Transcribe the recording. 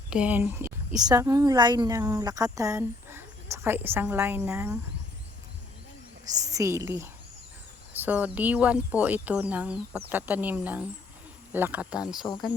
Then, isang line ng lakatan, at saka isang line ng sili. So, D1 po ito ng pagtatanim ng lakatan. So,